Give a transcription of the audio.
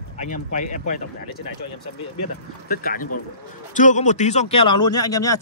Anh em quay, em quay tổng thể lên trên này cho anh em xem biết được. Tất cả những con chưa có một tí gioăng keo nào luôn nhá anh em nhá.